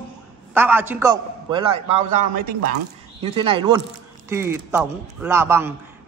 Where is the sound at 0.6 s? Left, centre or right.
Centre.